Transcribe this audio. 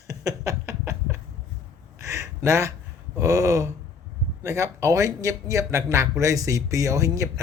นะ เออ นะครับ เอาให้เงียบเงียบหนักๆเลย4 ปี เอาให้เงียบ